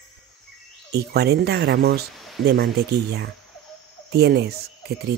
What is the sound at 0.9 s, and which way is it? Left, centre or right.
Speech, right.